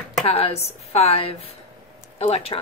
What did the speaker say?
has 5 electrons.